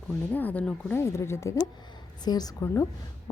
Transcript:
ಇಟ್ಕೊಂಡಿದ್ದೆ, ಅದನ್ನು ಕೂಡ ಇದ್ರ ಜೊತೆಗೆ ಸೇರಿಸ್ಕೊಂಡು.